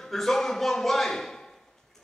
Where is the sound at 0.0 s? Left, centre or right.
Centre.